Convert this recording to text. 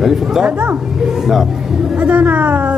يعني في الدار؟ هذا؟ نعم. هذا أنا.